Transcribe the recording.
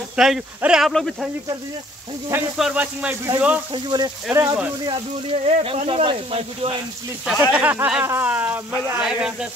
Thank you. अरे आप लोग भी thank you कर दीजिए। Thanks for watching my video. Thank you बोलिए। अरे आप भी बोलिए, आप भी बोलिए। ए पानी वाले। My video and please subscribe, like मजा आ गया।